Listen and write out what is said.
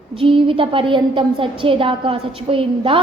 జీవిత పర్యంతం సచ్చేదాకా, చచ్చిపోయిందా.